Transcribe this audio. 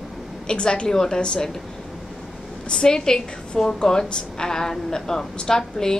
Exactly what I said. Say take 4 chords and start playing.